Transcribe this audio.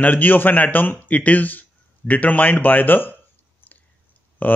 Energy of an atom, it is determined by the